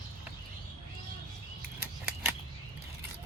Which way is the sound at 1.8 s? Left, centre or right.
Centre.